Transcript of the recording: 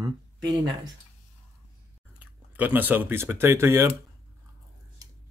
Very nice. Got myself a piece of potato here.